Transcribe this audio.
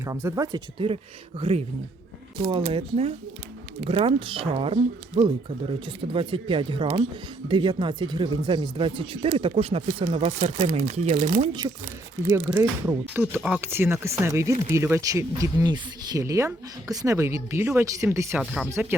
Грам за 24 гривні. Туалетне Grand Charm, велика, до речі, 125 грам, 19 гривень замість 24. Також написано в асортименті. Є лимончик, є грейпфрут. Тут акції на кисневий відбілювачі від Міс Хеліан. Кисневий відбілювач 70 грам за